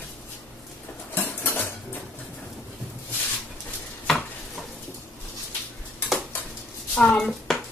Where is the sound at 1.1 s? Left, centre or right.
Left.